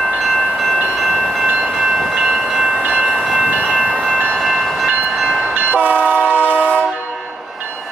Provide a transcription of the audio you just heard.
(no speech)